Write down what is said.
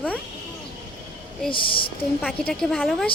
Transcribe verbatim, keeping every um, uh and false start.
ইস, তুমি পাখিটাকে ভালোবাসো?